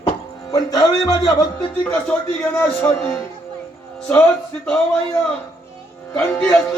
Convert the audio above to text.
पण त्यावेळी माझ्या भक्तीची कसोटी घेण्यासाठी सहज सीतामाईना कंठी असलेल्या.